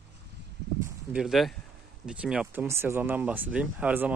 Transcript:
Bir de dikim yaptığımız sezondan bahsedeyim. Her zaman.